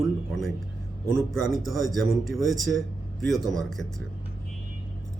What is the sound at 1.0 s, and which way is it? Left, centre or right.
A man's voice, centre.